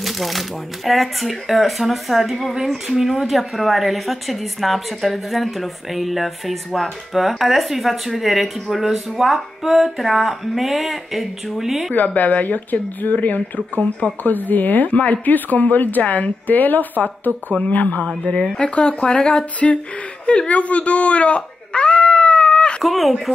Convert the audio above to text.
Buoni, buoni. Ragazzi, sono stata tipo 20 minuti a provare le facce di Snapchat. Avete presente il face swap? Adesso vi faccio vedere tipo lo swap tra me e Giulia. Qui vabbè, gli occhi azzurri e un trucco un po' così. Ma il più sconvolgente l'ho fatto con mia madre. Eccola qua, ragazzi, il mio futuro. Ah! Comunque.